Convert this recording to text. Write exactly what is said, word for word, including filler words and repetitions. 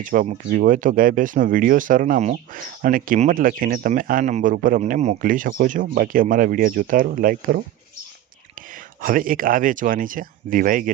વેચવા મૂકવી હોય તો ગાય ભેંસનો વિડીયો, સરનામું અને કિંમત લખીને તમે આ નંબર ઉપર અમને મોકલી શકો છો. બાકી અમારા વિડીયો જોતા રહો, લાઈક કરો. હવે એક આ વેચવાની છે, વિવાઈ.